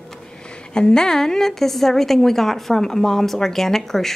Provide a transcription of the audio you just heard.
And then this is everything we got from Mom's Organic Grocery.